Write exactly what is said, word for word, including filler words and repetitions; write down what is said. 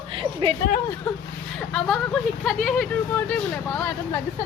Better আমাক আকৌ শিক্ষা দিয়ে সেইটোৰ ওপৰতে বোলে। বা এটা লাগিছে।